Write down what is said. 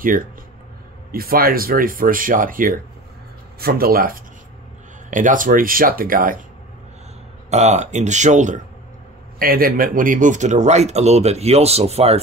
Here. He fired his very first shot here from the left. And that's where he shot the guy in the shoulder. And then when he moved to the right a little bit, he also fired.